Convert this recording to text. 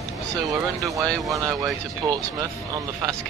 So we're underway, we're on our way to Portsmouth on the Fast.